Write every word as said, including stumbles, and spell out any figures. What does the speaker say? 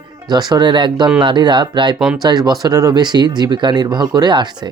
যশোরের একদল নারীরা প্রায় পঞ্চাশ বছরেরও বেশি জীবিকা নির্বাহ করে আসছে।